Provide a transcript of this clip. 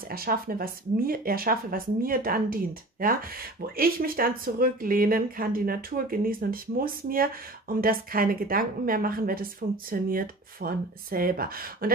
Erschaffe, was mir dann dient, ja, wo ich mich dann zurücklehnen kann, die Natur genießen und ich muss mir um das keine Gedanken mehr machen, weil das funktioniert von selber. Und